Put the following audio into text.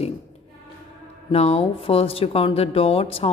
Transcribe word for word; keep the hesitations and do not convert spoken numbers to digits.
Now first you count the dots. How